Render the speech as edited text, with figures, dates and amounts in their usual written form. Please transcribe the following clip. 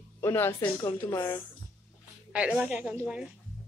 Oh no, I send come tomorrow. Alright, them I can't come tomorrow.